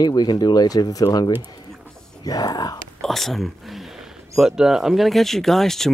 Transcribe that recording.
We can do later if you feel hungry. Yeah, awesome. But I'm gonna catch you guys tomorrow.